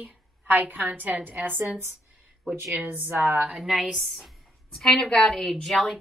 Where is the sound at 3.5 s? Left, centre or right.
Centre.